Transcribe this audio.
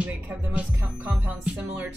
They have the most compounds similar.